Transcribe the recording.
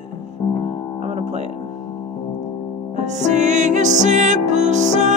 I'm gonna play it. I sing a simple song.